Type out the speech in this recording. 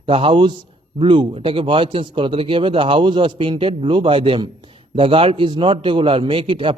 The house blue, এটাকে voice change করো, তাহলে কী হবে? The house was painted blue by them. The girl is not regular, make it.